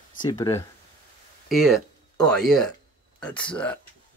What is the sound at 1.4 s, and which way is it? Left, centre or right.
Speech, centre.